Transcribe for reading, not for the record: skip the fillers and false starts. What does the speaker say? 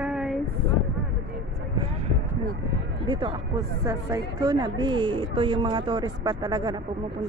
Guys. Dito ako sa Zaytuna Bay. Ito yung mga tourist spot talaga na pumupunta.